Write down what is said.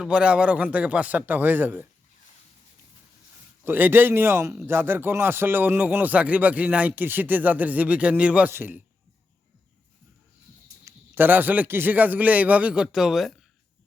পরে আবার ওখান থেকে 5-7টা হয়ে যাবে। তো এটাই নিয়ম, যাদের কোনো আসলে অন্য কোনো চাকরি বাকরি নাই, কৃষিতে যাদের জীবিকা নির্ভরশীল, তারা আসলে কৃষিকাজগুলো এইভাবেই করতে হবে।